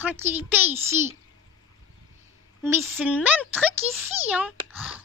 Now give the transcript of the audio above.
Tranquillité ici. Mais c'est le même truc ici, hein.